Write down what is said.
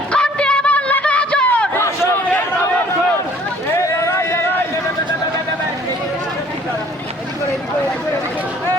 কোনটি এমন লাগা জোর।